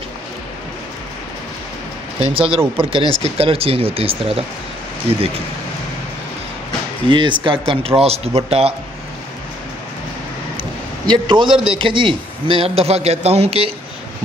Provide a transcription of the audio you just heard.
फ़हीम साहब ज़रा ऊपर करें, इसके कलर चेंज होते हैं इस तरह का। ये देखिए, ये इसका कंट्रास्ट दुपट्टा, ये ट्राउज़र देखें जी। मैं हर दफ़ा कहता हूँ कि।